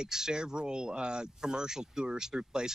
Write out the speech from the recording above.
Several commercial tours through places.